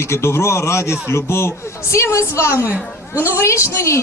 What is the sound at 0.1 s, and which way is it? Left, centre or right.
A man's voice, left.